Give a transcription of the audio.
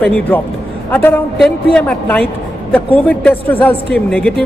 Penny dropped. At around 10 p.m. at night, the COVID test results came negative.